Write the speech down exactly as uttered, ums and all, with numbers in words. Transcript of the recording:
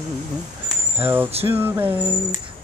Help to make.